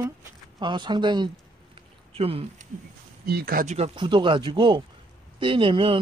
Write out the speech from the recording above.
상당히 좀 이 가지가 굳어가지고 떼내면.